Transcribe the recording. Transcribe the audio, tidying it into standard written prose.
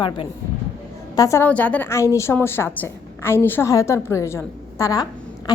পারবেন। তাছাড়াও যাদের আইনি সমস্যা আছে, আইনি সহায়তার প্রয়োজন, তারা।